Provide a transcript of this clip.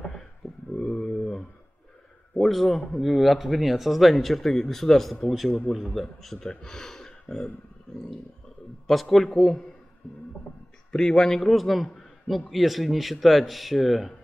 пользу, вернее, от создания черты государство получило пользу, да, что так. Поскольку при Иване Грозном, ну, если не считать